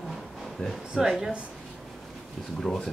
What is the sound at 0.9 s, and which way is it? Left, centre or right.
Speech, centre.